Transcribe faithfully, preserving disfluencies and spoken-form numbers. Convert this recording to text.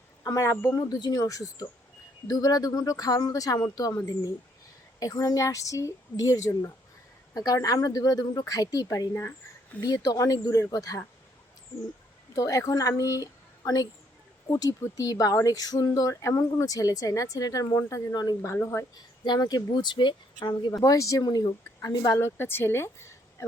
আমার আব্বু আম্মু দুজনই অসুস্থ, দুবেলা দুমুঠো খাওয়ার মতো সামর্থ্য আমাদের নেই। এখন আমি আসছি বিয়ের জন্য, কারণ আমরা দুবেলা দুমুঠো খাইতেই পারি না, বিয়ে তো অনেক দূরের কথা। তো এখন আমি অনেক কোটিপতি বা অনেক সুন্দর এমন কোনো ছেলে চাই না, ছেলেটার মনটা যেন অনেক ভালো হয়, যে আমাকে বুঝবে আর আমাকে বয়স যেমনই হোক, আমি ভালো একটা ছেলে।